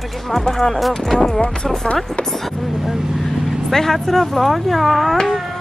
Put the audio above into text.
I get my behind up and walk to the front. Say hi to the vlog, y'all.